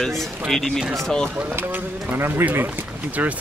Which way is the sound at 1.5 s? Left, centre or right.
Right.